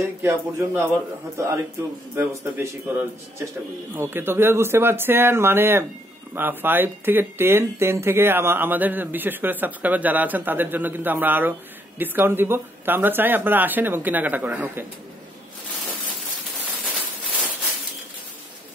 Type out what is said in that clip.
কেয়াপুর জন্য আবার হয়তো আরেকটু ব্যবস্থা বেশি করার চেষ্টা করি। ওকে, তো ভিউয়ার্স বুঝতে পারছেন, মানে 5 থেকে 10, 10 থেকে আমাদের বিশেষ করে সাবস্ক্রাইবার যারা আছেন তাদের জন্য কিন্তু আমরা আরো ডিসকাউন্ট দিব। তো আমরা চাই আপনারা আসেন এবং কেনাকাটা করেন। ওকে।